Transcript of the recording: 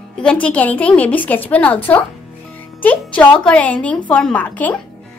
You can take anything, maybe sketch pen also. Take chalk or anything for marking.